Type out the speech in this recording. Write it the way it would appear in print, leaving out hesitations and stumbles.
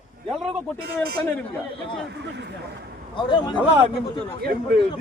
ಎಲ್ರಿಗೂ ಕೊಟ್ಟಿದ್ದೀವಿ ಹೇಳ್ತಾನೆ ನಿಮ್ಗೆ. ಅಲ್ಲ, ನಿಮ್.